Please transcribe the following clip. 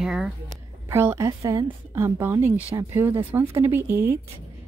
Hair Pearl Essence Bonding Shampoo. This one's going to be 8.